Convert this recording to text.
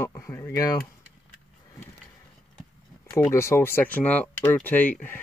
There we go. Fold this whole section up, rotate.